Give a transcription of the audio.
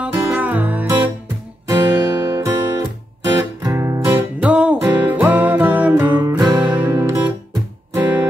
Cry. No woman, no cry.